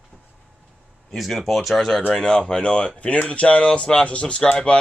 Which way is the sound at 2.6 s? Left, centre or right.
Left.